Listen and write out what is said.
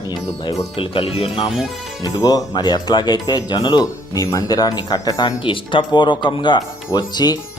నీ యందు భయభక్తులు కలిగి ఉన్నాము. ఇదిగో మరి ఎట్లాగైతే జనులు నీ మందిరాన్ని కట్టడానికి ఇష్టపూర్వకంగా వచ్చి